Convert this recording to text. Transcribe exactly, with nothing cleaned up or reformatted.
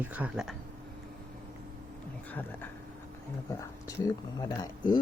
ขาดละ อันนี้ขาดละ อันนี้เราก็ชืบลงมาได้อึ๊บ